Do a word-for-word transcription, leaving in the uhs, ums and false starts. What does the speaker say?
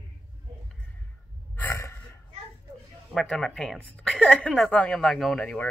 Wiped down my pants. That's not like I'm not going anywhere.